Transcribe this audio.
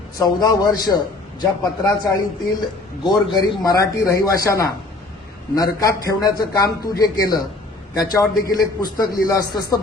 14 वर्ष ज्या पत्राचाळीतील गोरगरीब मराठी रहिवाशांना नरकात ठेवण्याचं काम तू जे केलं, त्याच्यावर देखील एक पुस्तक लिहिलं असतंस तर.